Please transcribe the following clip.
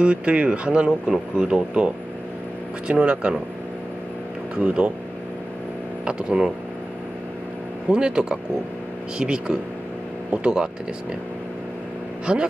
という鼻の奥の空洞と口の中の空洞、あとその骨とかこう響く音があってですね、鼻